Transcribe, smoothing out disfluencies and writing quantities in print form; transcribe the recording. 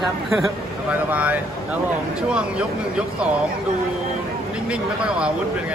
ครับ สบายสบาย ครับผม ช่วงยกหนึ่งยกสองดูนิ่งๆ ไม่ค่อยออกอาวุธเป็นไง